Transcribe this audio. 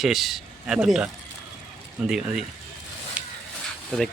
শেষ এতটা। മതി മതി. তো।